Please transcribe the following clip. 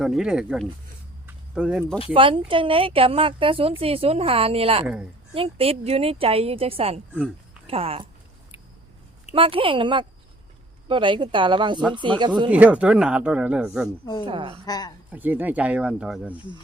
ตัวนี้เลขตัวนี้ ตัวอื่นบ่คิด ฝันจังได๋ก็มักแต่04 05นี่ล่ะ เออ ยังติดอยู่ในใจอยู่จังซั่น อืม ค่ะ มักแห้งนะมักตัวไหนคุณตาระหว่าง04กับ 05 เที่ยวตัวหนาตัวนั้นเลยตัวนี้ ค่ะ ค่ะ คิดในใจวันต่อจน